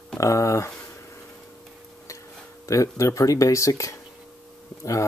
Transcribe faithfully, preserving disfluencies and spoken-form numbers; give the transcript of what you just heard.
Uh, they, they're pretty basic. Uh,